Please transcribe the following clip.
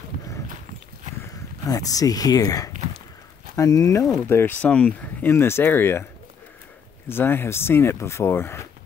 Let's see here. I know there's some in this area because I have seen it before.